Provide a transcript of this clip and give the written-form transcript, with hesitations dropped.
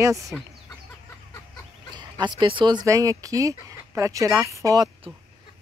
As pessoas vêm aqui para tirar foto.